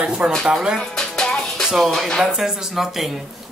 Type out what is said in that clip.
Like for my tablet. So in that sense, there's nothing.